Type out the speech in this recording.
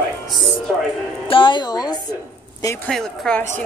Styles. They play lacrosse.